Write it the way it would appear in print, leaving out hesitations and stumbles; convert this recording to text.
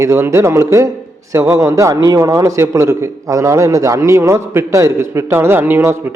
இது வந்து நம்மளுக்கு செவ்வகம் வந்து அன்ஈவனான ஷேப்பில் இருக்குது. அதனால என்னது, அன்ஈவனாக ஸ்ப்ளிட்டாக இருக்குது. ஸ்ப்ளிட் ஆனது அன்ஈவனாக ஸ்ப்ளிட்.